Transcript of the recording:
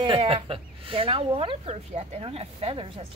Yeah, they're not waterproof yet. They don't have feathers. That's